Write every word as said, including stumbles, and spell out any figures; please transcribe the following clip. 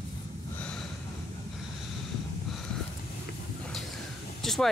Just wait.